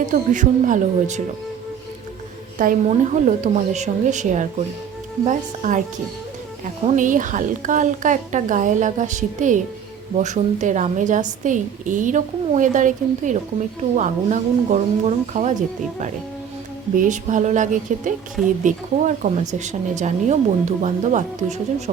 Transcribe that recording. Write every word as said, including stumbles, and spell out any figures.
তো ভীষণ ভালো হয়েছিল, তাই মনে হলো তোমাদের সঙ্গে শেয়ার করি। ব্যাস আর কি। এখন এই হালকা হালকা একটা গায়ে লাগা শীতে বসন্তের আমেজ আসতেই এই রকম ওয়েদারে কিন্তু এরকম একটু আগুন আগুন গরম গরম খাওয়া যেতেই পারে। বেশ ভালো লাগে খেতে। খেয়ে দেখো আর কমেন্ট সেকশানে জানিও, বন্ধু বান্ধব আত্মীয় স্বজন।